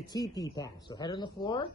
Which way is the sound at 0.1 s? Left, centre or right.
Centre.